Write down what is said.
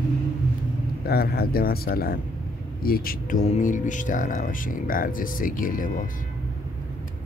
در حد مثلا 1-2 میل بیشتر نباشه این برجستگی لباس.